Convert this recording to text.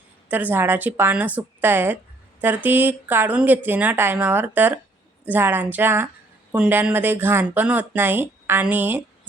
तर झाडाची पानं सुकतायत, तर ती काढून घेतली ना टायमावर तर झाडांच्या कुंड्यांमध्ये घाण पण होत नाही आणि.